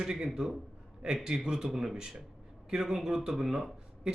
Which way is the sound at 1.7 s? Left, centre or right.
Centre.